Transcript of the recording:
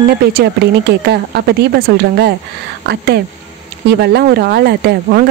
என்ன பேச்சு அப்படின்னு கேட்க அப்போ தீபா சொல்கிறாங்க, அத்தை இவெல்லாம் ஒரு ஆள் அத்தை, வாங்க.